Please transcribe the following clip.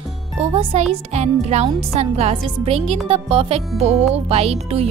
Oversized and round sunglasses bring in the perfect boho vibe to